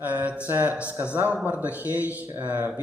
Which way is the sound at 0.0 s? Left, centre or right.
Right.